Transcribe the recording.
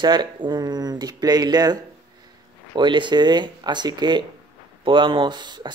Un display LED o LCD hace que podamos